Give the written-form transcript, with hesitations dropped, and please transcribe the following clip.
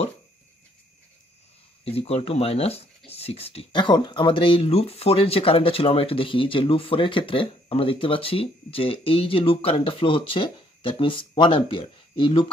Is equal to -60। এখন আমাদের এই লুপ ফোরের যে কারেন্টটা ছিল, আমরা একটু দেখি যে লুপ ফোরের ক্ষেত্রে আমরা দেখতে পাচ্ছি যে এই যে লুপ কারেন্টটা ফ্লো হচ্ছে, that means 1 ampere. এই লুপ।